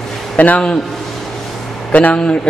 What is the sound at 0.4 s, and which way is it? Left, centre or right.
Speech, left.